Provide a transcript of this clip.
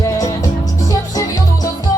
Się przywiódł do.